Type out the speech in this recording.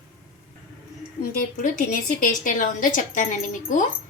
ఇంకా ఇప్పుడు తినేసి టేస్ట్ ఎలా ఉందో చెప్తానండి మీకు.